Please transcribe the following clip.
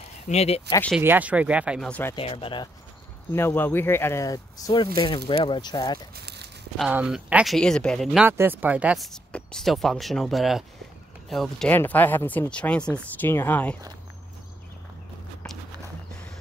Near the, actually, the Ashbury Graphite Mill's right there, but no, well, we're here at a sort of abandoned railroad track. Actually is abandoned. Not this part, that's still functional, but, oh, damned if I haven't seen a train since junior high.